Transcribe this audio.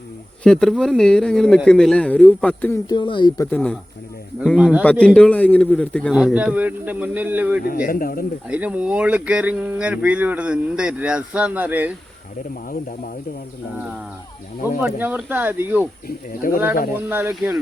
പക്ഷെ എത്ര പോരെ നേരെ അങ്ങനെ നിക്കുന്നില്ല. ഒരു 10 മിനിറ്റോളായി ഇപ്പൊ തന്നെ. 10 മിനിറ്റോളായി ഇങ്ങനെ വിടർത്തിക്കാൻ തുടങ്ങിയിട്ട്. വീടിന്റെ മുന്നിലെ വീടില്ലേ, അതിന്റെ മുകളിൽ കയറി ഇങ്ങനെ ഫീൽ വിടുന്നത് എന്ത് രസാന്നറിയ. അവിടെ ഒരു മാവുണ്ട്, ആ മാവിന്റെ മുകളിലുണ്ടാവും. ഇപ്പം പടിഞ്ഞാറത്താ അധികവും. ഞങ്ങളവിടെ മൂന്നാലൊക്കെ ഉള്ളൂ.